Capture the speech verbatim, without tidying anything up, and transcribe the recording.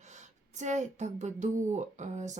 Це так би до е,